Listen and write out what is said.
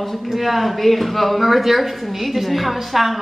Als ik proberen gewoon. Maar we durfden niet, dus nu gaan we samen.